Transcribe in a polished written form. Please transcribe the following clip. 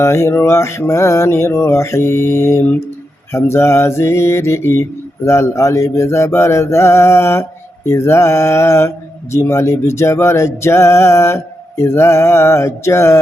রহমানির রহিম। হামজা জের ই, জাল আলিফ জবর জা, ইজা, জিম আলিফ জবর জা, ইজা জা।